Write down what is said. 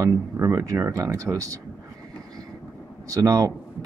Remote generic Linux host. So now